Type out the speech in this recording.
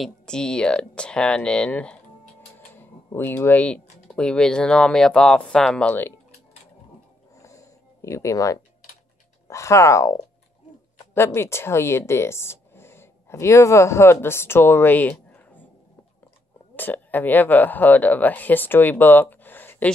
Idea, Tannin. We raise an army of our family. You be my... How? Let me tell you this. Have you ever heard the story? Have you ever heard of a history book?